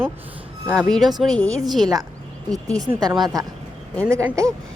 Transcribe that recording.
ఆ వీడియోస్ కూడా ఏది చేయలే ఇది తీసిన తర్వాత, ఎందుకంటే.